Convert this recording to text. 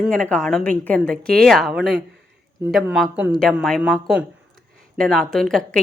ഇങ്ങനെ കാണുമ്പോൾ എനിക്ക് എന്തൊക്കെയാ ആവണ്. എന്റെ ഉമ്മാക്കും എന്റെ അമ്മായിമ്മാക്കും എന്റെ നാത്തൂനിക്കൊക്കെ.